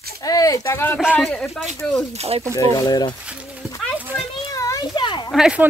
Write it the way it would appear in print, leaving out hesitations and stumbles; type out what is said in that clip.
Eita, agora tá idoso. Fala aí com o povo. Galera. iPhone hoje. iPhone.